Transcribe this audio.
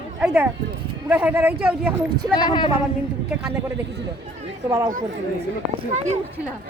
এই দেখ পুরো সাইডটা রয়েছে, ওই যে এখন উঠছিল তখন তো বাবা মিন্টুকে কাঁধে করে দেখেছিল, তো বাবা উপর চলে গেছিল। কি উঠছিল?